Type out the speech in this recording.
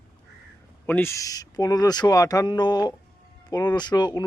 1558, 1500।